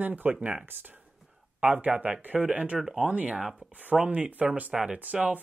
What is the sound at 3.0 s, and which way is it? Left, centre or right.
Speech, right.